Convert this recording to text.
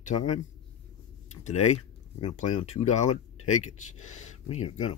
Time. Today, we're going to play on $2 tickets. We are going to